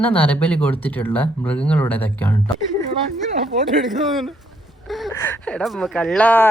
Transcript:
നരബലി കൊടുത്തിട്ടുള്ള മൃഗങ്ങളുടേതൊക്കെയാണ് കേട്ടോ. എടാ കള്ള.